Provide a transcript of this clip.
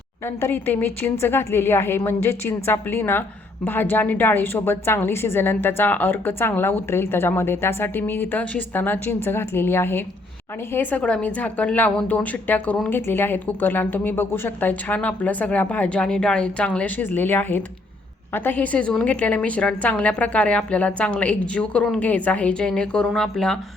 नंतर इथे मी चिंच घातलेली आहे, म्हणजे चिंच आपली ना भाज्या आणि डाळीसोबत चांगली शिजेल आणि त्याचा अर्क चांगला उतरेल त्याच्यामध्ये, त्यासाठी मी इथं शिजताना चिंच घातलेली आहे. आणि हे सगळं मी झाकण लावून 2 शिट्ट्या करून घेतलेल्या आहेत कुकरला. आणि तुम्ही बघू शकताय छान आपलं सगळ्या भाज्या आणि डाळी चांगल्या शिजलेल्या आहेत. आता हे शिजवून घेतलेलं मिश्रण चांगल्या प्रकारे आपल्याला चांगलं एकजीव करून घ्यायचं आहे, जेणेकरून आपला